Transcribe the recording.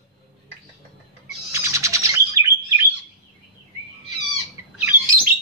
(no speech)